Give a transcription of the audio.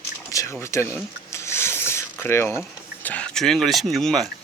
제가 볼 때는 그래요. 자, 주행거리 16만.